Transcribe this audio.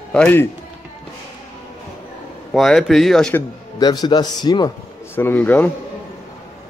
Aí. Uma app aí, acho que deve ser da cima, se eu não me engano.